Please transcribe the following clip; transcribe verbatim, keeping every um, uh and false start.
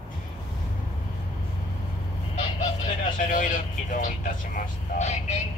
それでは車両移動起動いたしました。